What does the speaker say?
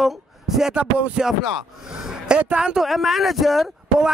Si ta bon si òf no. E tantu e manager por.